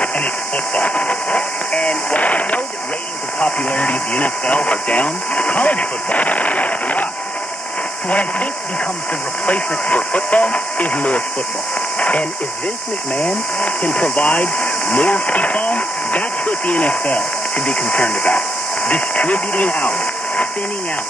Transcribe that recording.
And it's football. And while I know that ratings and popularity of the NFL are down, college football is on the rise. So what I think becomes the replacement for football is more football. And if Vince McMahon can provide more football, that's what the NFL should be concerned about. Distributing out, thinning out.